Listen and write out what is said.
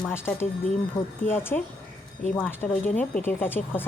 মাছটাতে ডিম ভর্তি আছে। এই মাছটার ওই জন্যে পেটের কাছে খোসা।